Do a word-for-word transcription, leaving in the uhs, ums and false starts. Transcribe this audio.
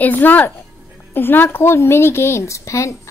It's not, it's not called mini games. Pen.